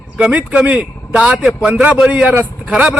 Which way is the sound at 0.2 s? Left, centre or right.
Centre.